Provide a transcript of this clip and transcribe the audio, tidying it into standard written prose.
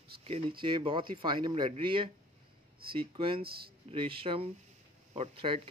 उसके नीचे बहुत ही फाइन एम्ब्रॉयडरी है, सीक्वेंस, रेशम और थ्रेड।